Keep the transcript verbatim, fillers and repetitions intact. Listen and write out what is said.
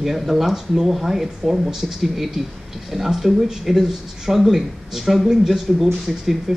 Yeah, the last low high it formed was sixteen eighty, and after which it is struggling, struggling just to go to sixteen fifty.